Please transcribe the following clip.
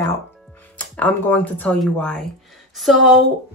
Out. I'm going to tell you why. So